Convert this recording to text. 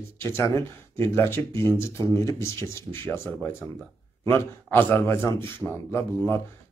Keçən il deyirdilər ki, birinci turniri biz keçirmişik Azərbaycanda. Bunlar Azərbaycan düşmanıdırlar. Bunlar.